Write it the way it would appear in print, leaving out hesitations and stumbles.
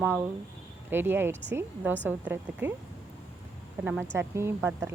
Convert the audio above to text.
மாவு ரெடி ஆயிடுச்சு தோசை ஊற்றுறதுக்கு. இப்போ நம்ம சட்னியும் பார்த்துடலாம்.